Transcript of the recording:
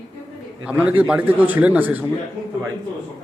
আপনারা কি বাড়িতে কেউ ছিলেন না সে সময়? বাড়িতে।